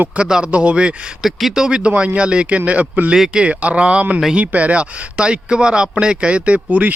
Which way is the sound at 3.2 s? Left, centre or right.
Centre.